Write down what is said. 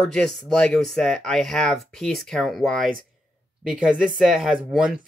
Largest LEGO set I have piece count wise, because this set has